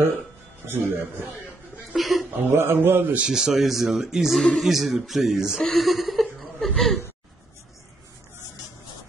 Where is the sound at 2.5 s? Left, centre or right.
Right.